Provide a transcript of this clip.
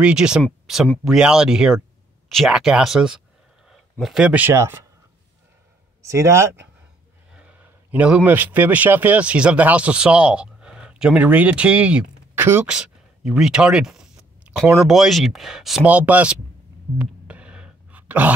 Read you some reality here, jackasses. Mephibosheth. See that? You know who Mephibosheth is? He's of the house of Saul. Do you want me to read it to you, you kooks? You retarded corner boys, you small bus. Oh,